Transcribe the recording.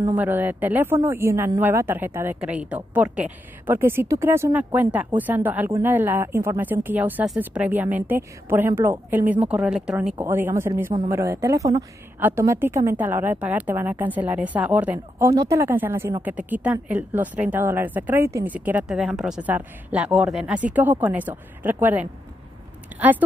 Número de teléfono y una nueva tarjeta de crédito. ¿Por qué? Porque si tú creas una cuenta usando alguna de la información que ya usaste previamente, por ejemplo, el mismo correo electrónico o digamos el mismo número de teléfono, automáticamente a la hora de pagar te van a cancelar esa orden. O no te la cancelan, sino que te quitan los $30 de crédito y ni siquiera te dejan procesar la orden. Así que ojo con eso. Recuerden, haz tu